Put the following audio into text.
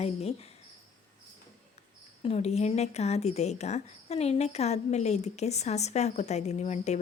ಇಲ್ಲಿ ನೋಡಿ, ಎಣ್ಣೆ ಕಾದಿದೆ. ಈಗ ನಾನು ಎಣ್ಣೆ ಕಾದ್ಮೇಲೆ ಇದಕ್ಕೆ ಸಾಸಿವೆ ಹಾಕೋತಾ ಇದ್ದೀನಿ 1 ಟೇಬಲ್.